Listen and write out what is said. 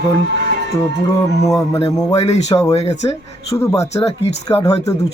এখন তো পুরো মানে মোবাইলেই সব হয়ে গেছে। শুধু বাচ্চারা কিডস কার্ড হয়তো দু।